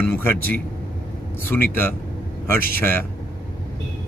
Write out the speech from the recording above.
Mukherjee, Sunita, Harsh Chhaya.